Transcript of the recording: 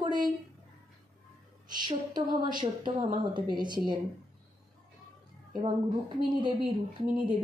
করেই সত্যভামা সত্যভামা হতে পেরেছিলেন এবং রুক্মিণী দেবী রুক্মিণী দেবী।